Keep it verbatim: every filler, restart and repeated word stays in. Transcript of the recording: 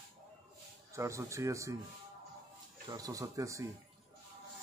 ચારસો છ્યાસી, ચારસો સત્યાસી.